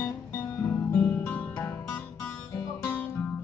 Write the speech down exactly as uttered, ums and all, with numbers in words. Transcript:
(no speech)